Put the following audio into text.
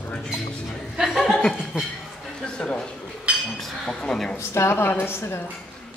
Poklonil. Vstává, nesedá.